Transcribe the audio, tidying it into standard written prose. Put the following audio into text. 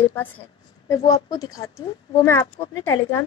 पास है, मैं वो आपको दिखाती हूँ। वो मैं आपको अपने टेलीग्राम।